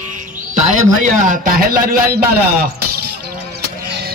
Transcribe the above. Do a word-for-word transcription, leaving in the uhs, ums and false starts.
ताए भैया ताहे लरुआइल बारा।